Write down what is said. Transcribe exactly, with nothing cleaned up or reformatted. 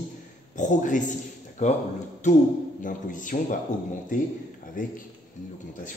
Progressif, d'accord ? Le taux d'imposition va augmenter avec l'augmentation.